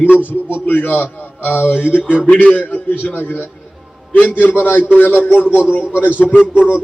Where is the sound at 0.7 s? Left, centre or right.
Left.